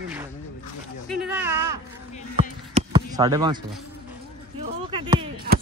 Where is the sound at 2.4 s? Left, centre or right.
Centre.